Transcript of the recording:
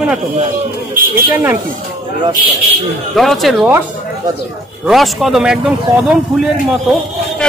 না তো? এটার নাম কি? এটা হচ্ছে রস কদম, একদম কদম ফুলের মতো।